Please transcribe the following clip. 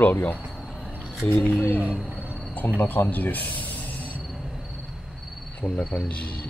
あるやん。こんな感じです。こんな感じ。